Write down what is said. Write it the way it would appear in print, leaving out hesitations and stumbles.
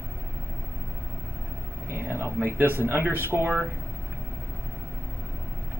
And I'll make this an underscore.